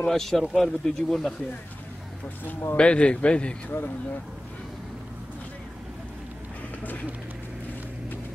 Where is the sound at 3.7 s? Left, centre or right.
Left.